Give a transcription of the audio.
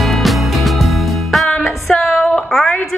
So I did